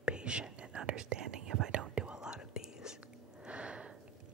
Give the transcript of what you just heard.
patient and understanding if I don't do a lot of these.